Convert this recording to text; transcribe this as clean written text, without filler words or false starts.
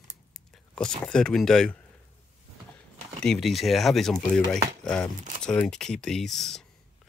Got some Third Window DVDs here. I have these on Blu-ray, so I don't need to keep these.